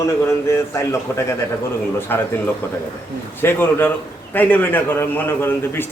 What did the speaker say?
মনে করেন যে 4 লক্ষ টাকা দিয়ে একটা গরু কিনলো, 3.5 লক্ষ টাকা দেয়, সেই গরুটার টাইনে বাইনা করে মনে করেন যে 20।